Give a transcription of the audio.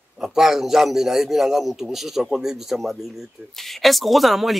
À part Nzambe, nayebi na nga moto mosusu akobebisa mabele te. Est ce que okozala mwa?